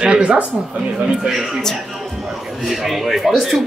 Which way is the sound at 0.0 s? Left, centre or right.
Right.